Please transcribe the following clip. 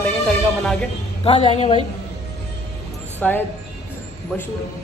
लेंगे कहीं का बना के। कहाँ जाएंगे भाई? शायद मसूरी।